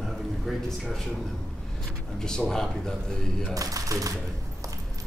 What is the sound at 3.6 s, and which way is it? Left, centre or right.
Speech, right.